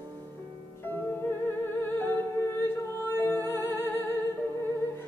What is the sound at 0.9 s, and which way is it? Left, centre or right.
Music, left.